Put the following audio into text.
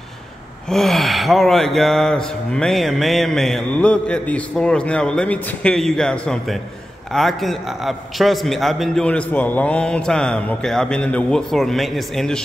All right, guys, man, man, man, look at these floors now. But let me tell you guys something. Trust me, I've been doing this for a long time. Okay, I've been in the wood floor maintenance industry.